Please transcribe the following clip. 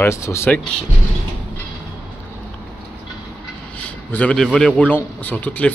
Reste au sec. Vous avez des volets roulants sur toutes les